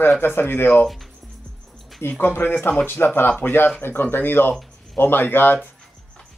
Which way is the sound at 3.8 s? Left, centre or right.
Left.